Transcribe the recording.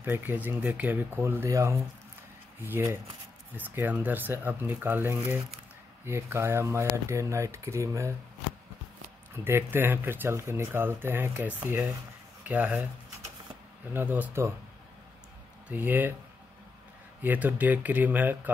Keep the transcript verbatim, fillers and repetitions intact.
Packaging देखिए अभी खोल दिया हूँ, ये इसके अंदर से अब निकालेंगे। ये काया माया day night cream है। देखते हैं फिर चल के निकालते हैं कैसी है क्या है, है ना दोस्तों। तो ये ये तो डे क्रीम है।